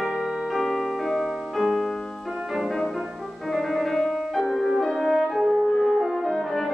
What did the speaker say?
(no speech)